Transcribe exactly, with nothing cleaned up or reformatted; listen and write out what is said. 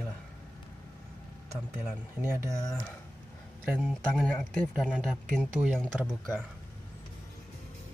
Tampilan ini ada rem tangan yang aktif dan ada pintu yang terbuka.